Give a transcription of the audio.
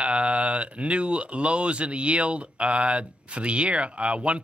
New lows in the yield for the year, 1.